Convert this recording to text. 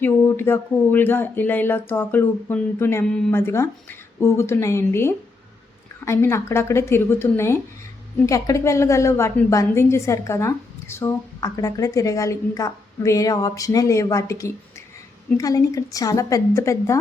క్యూట్గా కూల్గా ఇలా ఇలా తోకలు ఊపుకుంటూ నెమ్మదిగా ఊగుతున్నాయండి. I mean అక్కడక్కడే తిరుగుతున్నాయి. ఇంకెక్కడికి వెళ్ళగలవు, వాటిని బంధించేశారు కదా. సో అక్కడక్కడే తిరగాలి, ఇంకా వేరే ఆప్షనే లేవు వాటికి. ఇంకా అలానే ఇక్కడ చాలా పెద్ద పెద్ద.